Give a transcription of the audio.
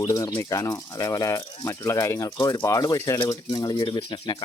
വീട് നിർമ്മിക്കാനോ അതേപോലെ മറ്റുള്ള കാര്യങ്ങൾക്കോ ഒരുപാട് പൈസ ചിലവിട്ടിട്ട് നിങ്ങൾ ഈ ഒരു ബിസിനസ്സിനെ.